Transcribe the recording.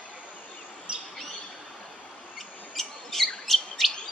(no speech)